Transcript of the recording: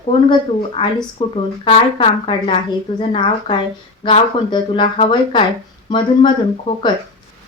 कोण गं तू? आलीस कुठून? काय काम काढलं आहे? तुझं नाव काय? गाव कोणतं? तुला हवंय काय? मधून मधून खोकत.